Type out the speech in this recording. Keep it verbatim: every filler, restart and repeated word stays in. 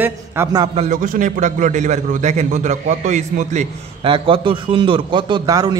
আপনার আপনার লোকেশনে এই প্রোডাক্টগুলো ডেলিভারি করবো। দেখেন বন্ধুরা, কত স্মুথলি, কত সুন্দর, কত দারুণ।